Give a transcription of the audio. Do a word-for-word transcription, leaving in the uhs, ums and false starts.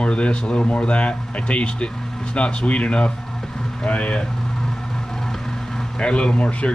More of this, a little more of that. I taste it. It's not sweet enough. I uh, add a little more sugar.